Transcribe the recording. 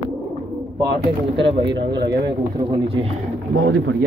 पार के कबूतर है भाई, रंग लगे हुए कबूतरों को नीचे, बहुत ही बढ़िया।